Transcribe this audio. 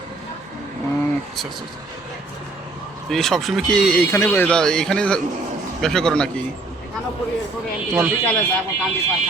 আচ্ছা আচ্ছা। এই সবসময় কি এইখানে এখানে ব্যবসা করো নাকি? এখানেও করি, এরপরে বিকালে যায় আবার কান্দি পার।